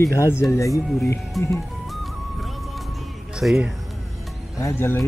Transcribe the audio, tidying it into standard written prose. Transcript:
घास जल जाएगी पूरी। सही है। हाँ जल रही।